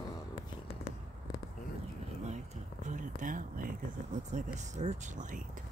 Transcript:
I like to put it that way because it looks like a searchlight.